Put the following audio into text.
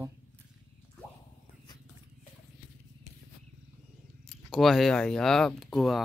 गोवा है भाई, अब गोवा।